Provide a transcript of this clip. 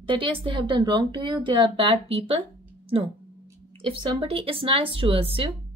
That yes, they have done wrong to you, they are bad people. No. If somebody is nice towards you,